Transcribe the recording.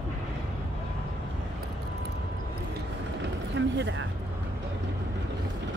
Come hither.